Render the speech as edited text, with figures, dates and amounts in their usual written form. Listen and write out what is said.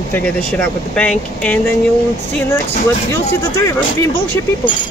Figure this shit out with the bank, and then you'll see in the next clip, you'll see the three of us being bullshit people.